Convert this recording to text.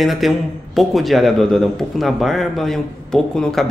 Ainda tem um pouco de área doadora, um pouco na barba e um pouco no cabelo.